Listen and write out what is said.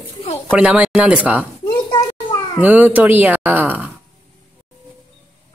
はい。これ名前何ですか？ヌートリア。ヌートリア。